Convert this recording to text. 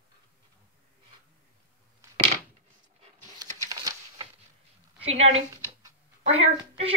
See, Daddy, right here.